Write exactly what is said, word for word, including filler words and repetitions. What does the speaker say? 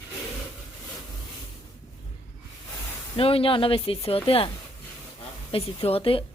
Nó nhỏ nó bị xịt sữa tư à? Bị xịt sữa tư.